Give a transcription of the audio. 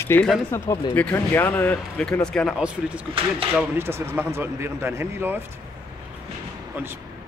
Stehen, dann ist ein Problem. Wir können das gerne ausführlich diskutieren. Ich glaube aber nicht, dass wir das machen sollten, während dein Handy läuft. Und ich